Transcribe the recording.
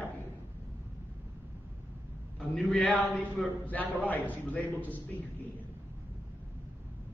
A new reality for Zacharias. He was able to speak again.